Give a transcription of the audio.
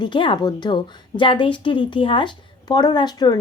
দিকে আবদ্ধ, যা দেশটির ইতিহাস, পররাষ্ট্র।